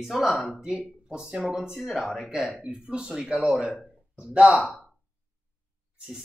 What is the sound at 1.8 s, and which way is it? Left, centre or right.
Speech, centre.